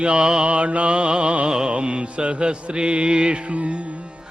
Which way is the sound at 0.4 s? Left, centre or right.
Right.